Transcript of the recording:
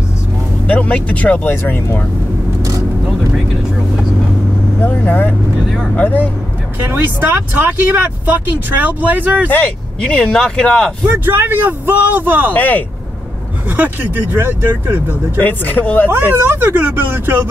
They don't make the Trailblazer anymore. No, they're making a Trailblazer though. No, they're not. Yeah, they are. Are they? Yeah, Can we stop talking about fucking Trailblazers? Hey, you need to knock it off. We're driving a Volvo. Hey. I think they're going to build a Trailblazer. It's, well, I don't know if they're going to build a Trailblazer.